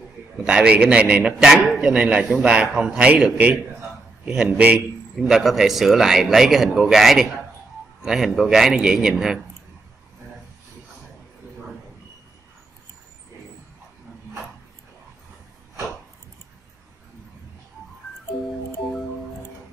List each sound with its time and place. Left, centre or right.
0.4 s a man's voice: centre
5.2 s a man's voice: centre